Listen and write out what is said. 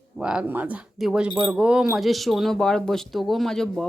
वाघ माझा दिवसभर गो माझे सोनं बाळ बसतो गो माझे.